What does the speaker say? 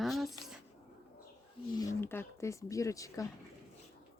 Нас так, десь бірочка.